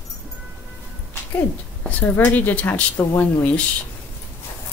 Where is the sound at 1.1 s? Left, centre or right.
Left.